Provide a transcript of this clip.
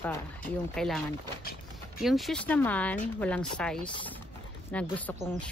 Pa yung kailangan ko. Yung shoes naman, walang size na gusto kong.